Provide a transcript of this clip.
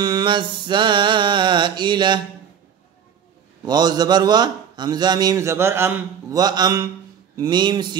अस्साइला। वाव ज़बर व, हमज़ा मीम ज़बर अम, व अम, मीम।